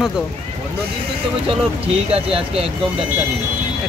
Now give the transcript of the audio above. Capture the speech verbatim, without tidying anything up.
তো অন্যদিন তো তবে চলো ঠিক আছে, আজকে একদম ব্যবসা নেই।